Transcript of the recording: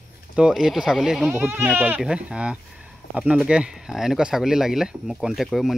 তো এইটো ছাগলী একদম বহুত ধুনীয়া কোৱালিটি হয়। আপোনালোকে এনেকুৱা ছাগলী লাগিলে মোক কণ্টেক্ট কৰিব। মই।